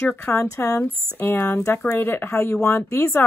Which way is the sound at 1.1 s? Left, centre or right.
Left.